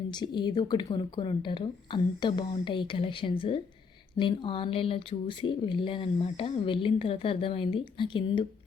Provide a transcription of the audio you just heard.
నుంచి ఏదో ఒకటి కొనుక్కొని ఉంటారు. అంత బాగుంటాయి ఈ కలెక్షన్స్. నేను ఆన్లైన్లో చూసి వెళ్ళానన్నమాట. వెళ్ళిన తర్వాత అర్థమైంది నాకు ఎందుకు.